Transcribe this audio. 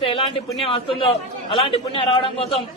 ఎలాంటి పుణ్యం వస్తుందో అలాంటి పుణ్యం రావడం కోసం.